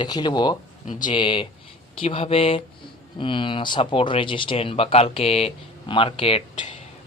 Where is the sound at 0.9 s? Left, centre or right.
Left.